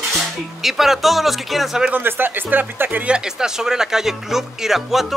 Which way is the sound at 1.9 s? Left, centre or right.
Right.